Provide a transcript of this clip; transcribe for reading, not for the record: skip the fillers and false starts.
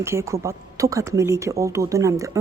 Keykubat, Tokat Meliki olduğu dönemde.